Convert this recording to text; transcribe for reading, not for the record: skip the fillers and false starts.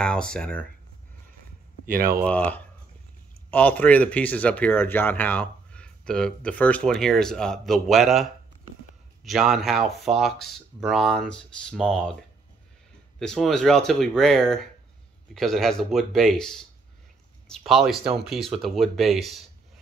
Howe Center. You know, all three of the pieces up here are John Howe. The first one here is the Weta John Howe Fox Bronze Smaug. This one was relatively rare because it has the wood base. It's a polystone piece with the wood base.